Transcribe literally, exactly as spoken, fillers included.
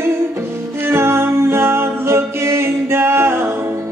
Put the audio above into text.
And I'm not looking down.